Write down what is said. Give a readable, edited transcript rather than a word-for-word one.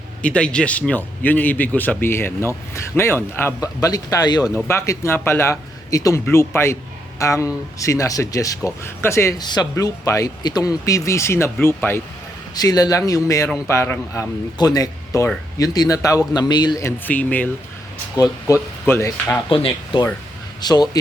I-digest nyo. Yun yung ibig ko sabihin, no? Ngayon, balik tayo, no? Bakit nga pala itong blue pipe ang sinasuggest ko? Kasi sa blue pipe, itong PVC na blue pipe, sila lang yung merong parang connector. Yung tinatawag na male and female connector. So,